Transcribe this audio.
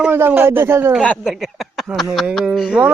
যাম গাই।